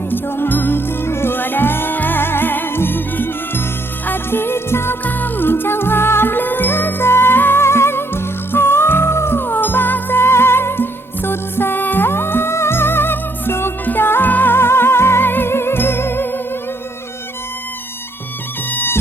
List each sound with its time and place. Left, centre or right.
0.1 s music: left
5.0 s music: left
18.7 s music: left